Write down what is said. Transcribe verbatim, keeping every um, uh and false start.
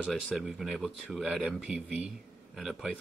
As I said, we've been able to add M P V and a Python.